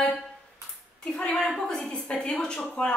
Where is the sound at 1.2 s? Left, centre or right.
Centre.